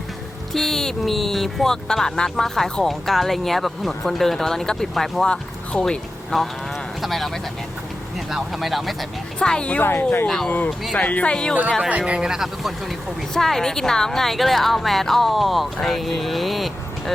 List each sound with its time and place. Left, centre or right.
0.5 s speech: centre
9.4 s speech: centre
9.8 s speech: left
10.2 s speech: centre
10.9 s speech: left
11.9 s speech: right; by 16.7 s centre